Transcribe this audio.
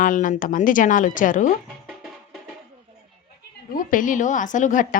మంది జనాలు వచ్చారు. ఇప్పుడు పెళ్లిలో అసలు ఘట్టం.